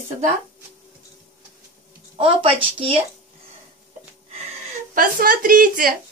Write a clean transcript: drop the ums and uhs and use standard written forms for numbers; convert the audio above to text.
Сюда. Опачки. Посмотрите.